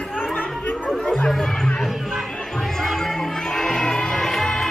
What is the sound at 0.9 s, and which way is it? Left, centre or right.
Chatter, centre.